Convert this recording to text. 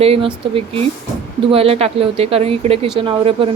मस्तपैकी धुवायला टाकले होते, कारण इकडे किचन आवरेपर्यंत.